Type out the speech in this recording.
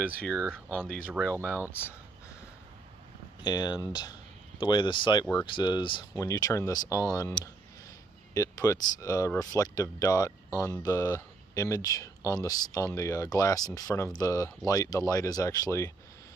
Is here on these rail mounts, and the way this sight works is when you turn this on, it puts a reflective dot on the image on the glass in front of the light. The light is actually